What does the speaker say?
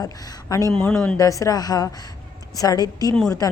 आणि म्हणून दसरा हा 3.5 मुहूर्तांवर.